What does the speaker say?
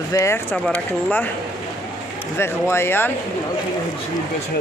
Vert تبارك الله، vert royal. عاوتاني هاد الجليبات.